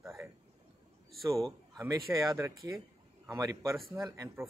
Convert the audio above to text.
है। सो हमेशा याद रखिए, हमारी पर्सनल एंड।